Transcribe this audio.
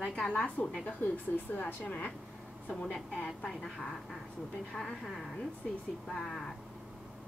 รายการล่าสุดเนี่ยก็คือซื้อเสื้อใช่ไหมสมมุติแอดไปนะคะสมมติเป็นค่าอาหาร 40 บาท